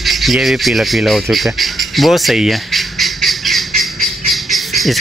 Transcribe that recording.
ये भी पीला पीला हो चुका है, बहुत सही है।